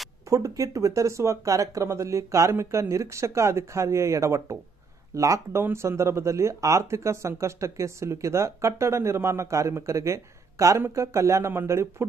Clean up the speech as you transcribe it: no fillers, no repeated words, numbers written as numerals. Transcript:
Food kit ವಿತರಿಸುವ ಕಾರ್ಯಕ್ರಮದಲ್ಲಿ ಕಾರ್ಮಿಕ ನಿರೀಕ್ಷಕ ಅಧಿಕಾರಿಯ ಎಡವಟ್ಟು. ಲಾಕ್ಡೌನ್ ಸಂದರ್ಭದಲ್ಲಿ ಆರ್ಥಿಕ ಸಂಕಷ್ಟಕ್ಕೆ ಸಿಲುಕಿದ ಕಟ್ಟಡ ನಿರ್ಮಾಣ ಕಾರ್ಮಿಕರಿಗೆ ಕಾರ್ಮಿಕ ಕಲ್ಯಾಣ ಮಂಡಳಿ ಫುಡ್.